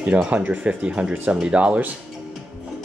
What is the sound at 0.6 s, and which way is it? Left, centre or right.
Speech, right.